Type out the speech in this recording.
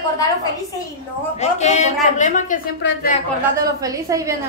Recordar los felices y los Es que el problema es que siempre te acordás de los felices y vienen.